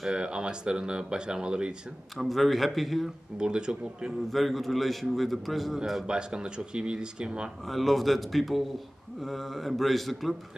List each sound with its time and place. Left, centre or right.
0.1 s speech: centre
2.1 s a man's voice: centre
3.3 s speech: centre
4.3 s a man's voice: centre
6.0 s speech: centre
7.6 s a man's voice: centre